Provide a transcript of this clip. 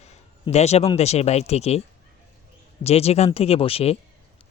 দেশ এবং দেশের বাইরে থেকে যে যেখান থেকে বসে।